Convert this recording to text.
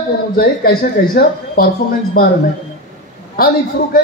অনুযায়ী kaisa kaisa performance বাড়ানাই। Ani phuru.